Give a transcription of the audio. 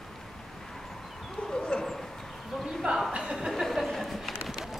Vomis pas.